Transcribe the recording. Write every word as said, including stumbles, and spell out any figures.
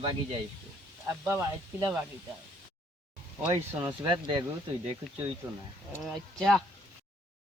বাগি যাইস। আব্বা বাড়িত কিলা বাগিতা? ওই সনসবাদ বেগু তুই দেখু চইতো না। আচ্ছা।